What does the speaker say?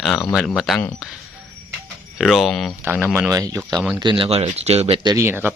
มาตั้ง รองถังน้ำมันไว้ยกถังมันขึ้นแล้วก็เราจะเจอแบตเตอรี่นะครับ